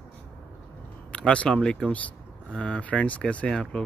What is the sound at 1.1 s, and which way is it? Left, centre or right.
Speech, centre.